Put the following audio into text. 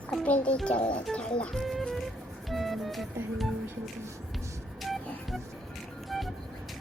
Apa dia jalan-jalan? Kertas ni macam tu.